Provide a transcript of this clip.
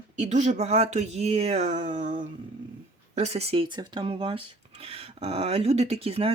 І дуже багато є рососійців там у вас. Люди такі, знаєте,